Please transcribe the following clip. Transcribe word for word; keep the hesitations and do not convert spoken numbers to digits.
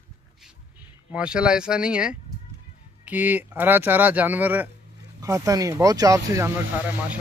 माशाल्लाह ऐसा नहीं है कि हरा चारा जानवर खाता नहीं है, बहुत चाव से जानवर खा रहा है माशाल्लाह।